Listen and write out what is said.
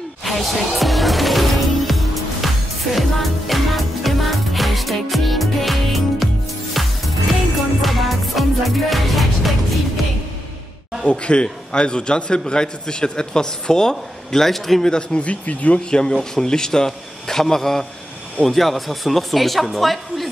Hashtag Team Pink. Für immer, immer, immer. Hashtag Team Pink. Pink und Robux, unser Glück. Hashtag Team Pink. Okay, also Cansel bereitet sich jetzt etwas vor. Gleich drehen wir das Musikvideo. Hier haben wir auch schon Lichter, Kamera. Und ja, was hast du noch so mitgenommen? Ich habe voll coole